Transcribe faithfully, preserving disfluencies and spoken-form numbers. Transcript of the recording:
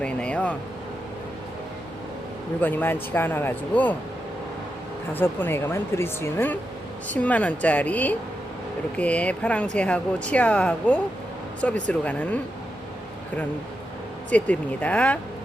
그러네요. 물건이 많지가 않아 가지고 다섯 분에게만 드릴 수 있는 십만 원짜리 이렇게 파랑새하고 치아하고 서비스로 가는 그런 세트입니다.